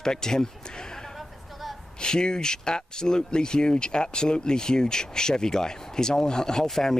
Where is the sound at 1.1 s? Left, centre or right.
Centre.